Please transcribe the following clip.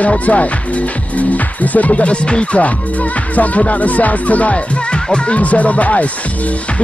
Hold tight. He said we got the speaker, thumping out the sounds tonight of EZ on the ice.